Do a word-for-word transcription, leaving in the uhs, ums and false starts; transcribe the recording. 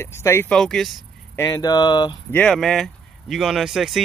Stay focused, and uh, yeah, man, you're gonna succeed.